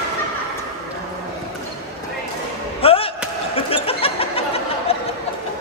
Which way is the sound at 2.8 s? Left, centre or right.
Centre.